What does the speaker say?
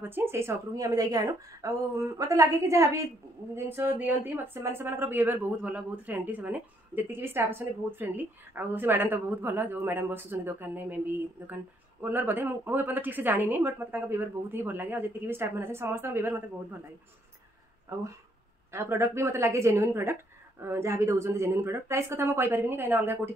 ଅଛି, ସେଇ ସପ୍ରୁ ହିଁ ଆମେ ଯାଇକି ଆଣୁ। ଆଉ ମୋତେ ଲାଗେ କି ଯାହା ବି ଜିନିଷ ଦିଅନ୍ତି ମୋତେ ସେମାନେ, ସେମାନଙ୍କର ବିହେଭିୟର ବହୁତ ଭଲ, ବହୁତ ଫ୍ରେଣ୍ଡଲି। ସେମାନେ ଯେତିକି ବି ଷ୍ଟାଫ୍ ଅଛନ୍ତି ବହୁତ ଫ୍ରେଣ୍ଡଲି। ଆଉ ସେ ମ୍ୟାଡ଼ାମ୍ ତ ବହୁତ ଭଲ, ଯେଉଁ ମ୍ୟାଡ଼ାମ୍ ବସୁଛନ୍ତି ଦୋକାନରେ, ମେ ବି ଦୋକାନ ଓନର୍ ବୋଧେ, ମୁଁ ଏପର୍ଯ୍ୟନ୍ତ ଠିକ୍ସେ ଜାଣିନି, ବଟ୍ ମୋତେ ତାଙ୍କ ବିହେଭିୟର ବହୁତ ହିଁ ଭଲ ଲାଗେ। ଆଉ ଯେତିକି ବି ଷ୍ଟାଫ୍ ମାନେ ଅଛନ୍ତି, ସମସ୍ତଙ୍କ ବିହେଭିୟର ମୋତେ ବହୁତ ଭଲ ଲାଗେ। ଆଉ ପ୍ରଡ଼କ୍ଟ ବି ମୋତେ ଲାଗେ ଜେନ୍ୟୁନ୍ ପ୍ରଡ଼କ୍ଟ, ଯାହା ବି ଦେଉଛନ୍ତି genuine product. Price କଥା ମୁଁ କହିପାରିବିନି, କାହିଁକିନା ଅଲଗା କେଉଁଠି।